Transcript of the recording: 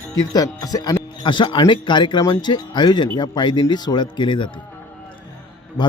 कीर्तन अशा अनेक कार्यक्रमांचे आयोजन या पायदिंडी सोहळ्यात केले जाते.